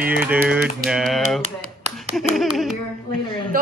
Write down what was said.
You dude, no.